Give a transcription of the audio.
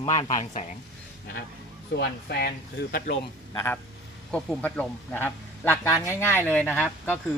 ม่านพรางแสงนะครับ ส่วนแฟนคือพัดลมนะครับ ควบคุมพัดลมนะครับ หลักการง่าย ๆเลยนะครับ ก็คือ